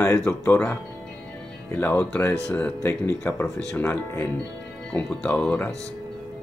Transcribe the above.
Es doctora y la otra es técnica profesional en computadoras.